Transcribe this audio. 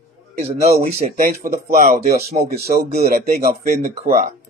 Is another one. He said, thanks for the flowers. They are smoking so good. I think I'm finna cry.